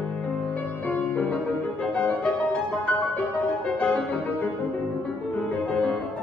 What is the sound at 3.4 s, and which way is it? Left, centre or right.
Music, left.